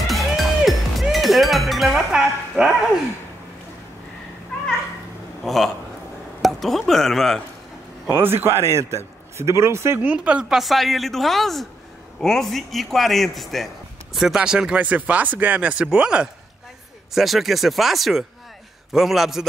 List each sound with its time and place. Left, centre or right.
0.0 s music: centre
5.4 s a man's voice: centre
8.1 s a man's voice: right
10.0 s speech: centre
10.5 s a man's voice: centre
14.8 s speech: right
17.1 s a man's voice: centre